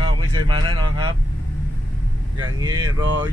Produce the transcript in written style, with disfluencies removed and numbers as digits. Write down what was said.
ไม่เคยมาแน่นอนครับ อย่างนี้รอ